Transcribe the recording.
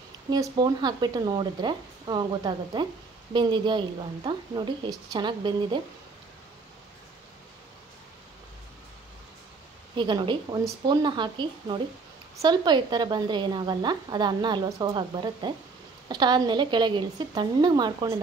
ನೀವು ಸ್ಪೂನ್ ಹಾಕಿಬಿಟ್ಟು ನೋಡಿದ್ರೆ ಗೊತ್ತಾಗುತ್ತೆ ಬೆಂದಿದೆಯಾ ಇಲ್ವಾ ಅಂತ. ನೋಡಿ ಎಷ್ಟು ಚೆನ್ನಾಗಿ ಬೆಂದಿದೆ. ಈಗ ನೋಡಿ ಒಂದು ಸ್ಪೂನ್ನ ಹಾಕಿ ನೋಡಿ, ಸ್ವಲ್ಪ ಈ ಥರ ಬಂದರೆ ಏನಾಗಲ್ಲ, ಅದು ಅನ್ನ ಅಲ್ವಾ, ಸೊ ಹಾಗೆ ಬರುತ್ತೆ. ಅಷ್ಟಾದಮೇಲೆ ಕೆಳಗೆ ಇಳಿಸಿ ತಣ್ಣಗೆ ಮಾಡ್ಕೊಂಡಿದ್ದ.